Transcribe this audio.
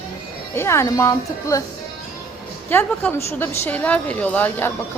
Yani mantıklı. Gel bakalım, şurada bir şeyler veriyorlar. Gel bakalım.